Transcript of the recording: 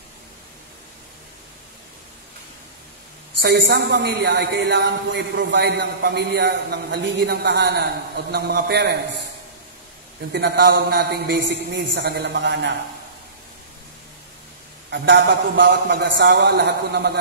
Sa isang pamilya ay kailangan po i-provide ng pamilya, ng haligi ng tahanan at ng mga parents, yung tinatawag nating basic needs sa kanilang mga anak. At dapat po bawat mag-asawa, lahat po ng mag